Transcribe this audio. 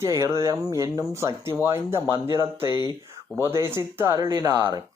ஹிருதயம் என்னும் சக்தி வாய்ந்த மந்திரத்தை உபதேசித்து அருளினார்.